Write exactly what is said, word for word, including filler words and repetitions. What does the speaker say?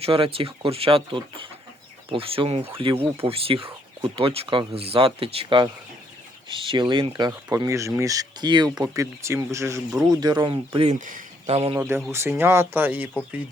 Вчора цих курчат тут по всьому хліву, по всіх куточках, затичках, щілинках, поміж мішків, попід цим же ж брудером, блін, там воно де гусенята і попід.